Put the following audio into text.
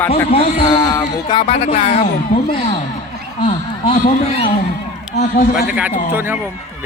บ้านตะ ผมขอสละ หมู่9บ้านตะกลางครับผม ผมไม่เอา ผมไม่เอา ขอสละ บรรยากาศชุมชนครับผม